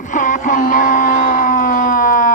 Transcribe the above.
الله.